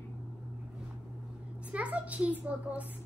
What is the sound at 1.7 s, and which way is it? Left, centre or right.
A child's voice, centre.